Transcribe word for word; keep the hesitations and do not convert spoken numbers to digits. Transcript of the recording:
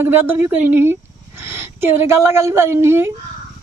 বেদবি করিনি, কেউ গালাগালি পারিনি।